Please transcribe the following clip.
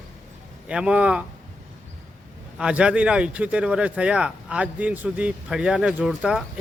એમાં આઝાદીના 78 વર્ષ થયા, આજ દિન સુધી ફળિયાને જોડતા.